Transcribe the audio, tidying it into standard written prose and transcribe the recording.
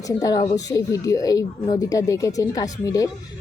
তারা অবশ্যই ভিডিও এই নদীটা দেখেছেন কাশ্মীরের।